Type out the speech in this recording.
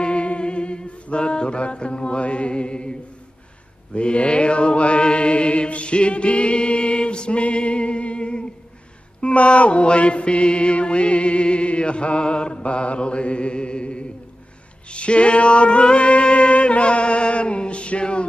The drunken wife, the alewife, she deaves me, my wifey wi' her barley. She'll ruin and she'll